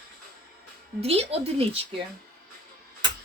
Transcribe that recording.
Дві одинички.